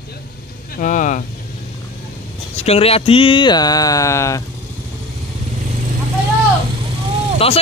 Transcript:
Nah. Sugeng Riyadi. Nah. Apa yo? Tos.